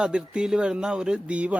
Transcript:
അതിർത്തിയിൽ വരുന്ന ഒരു ദ്വീപാണ്.